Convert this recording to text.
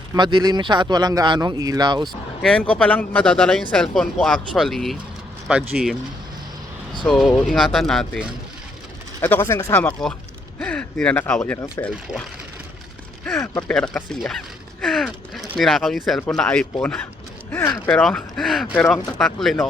Madilim siya at walang gaanong ilaw. Ngayon ko palang madadala yung cellphone ko actually pa gym. So, ingatan natin. Ito kasi ang kasama ko. Ninanakawan niya ng cellphone. Mapera kasi yan. Ninakaw yung cellphone na iPhone. Pero ang tatak Lenovo.